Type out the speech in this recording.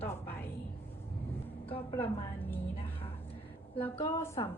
ต่อไป ก็ประมาณนี้นะคะ แล้วก็สำ